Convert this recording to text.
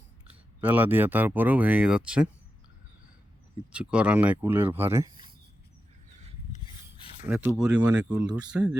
পেলা দিয়া তারপরেও ভেঙে যাচ্ছে, কিচ্ছু করার নাই কুলের ভারে। এত পরিমাণে কুল ধরছে যে।